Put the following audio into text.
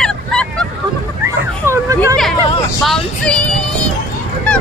Bouncy.